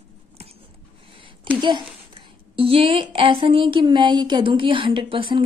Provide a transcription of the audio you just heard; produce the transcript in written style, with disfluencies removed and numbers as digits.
ठीक है, ये ऐसा नहीं है कि मैं ये कह दूं कि ये 100%